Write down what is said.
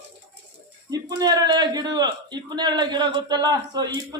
ಹಿಪ್ಪನೇರಳೆ ಗಿಡ, ಹಿಪ್ಪನೇರಳೆ ಗಿಡ ಗೊತ್ತಲ್ಲ? ಸೊ ಹಿಪ್ಪು.